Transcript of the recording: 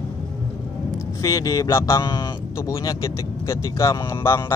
V di belakang tubuhnya ketika mengembangkan.